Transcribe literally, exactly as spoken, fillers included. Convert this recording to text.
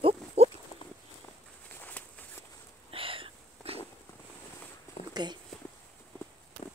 Oop, oop. Okay.